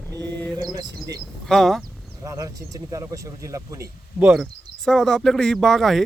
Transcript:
मी रंगनाथ शिंदे, राहणार चिंचणी, तालुका शिरूर, जिल्हा पुणे. बरं साहेब, आता आपल्याकडे ही बाग आहे.